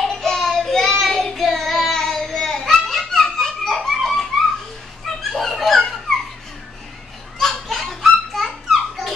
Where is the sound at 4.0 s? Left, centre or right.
Centre.